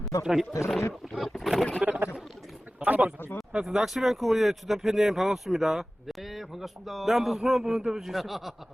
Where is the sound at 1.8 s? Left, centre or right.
Right.